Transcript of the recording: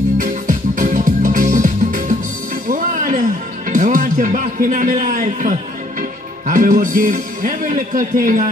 One, I want you back in my life. I will give every little thing I